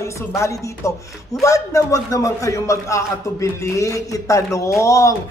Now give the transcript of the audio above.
Sumali dito, wag na wag naman kayo mag-aatubili itanong.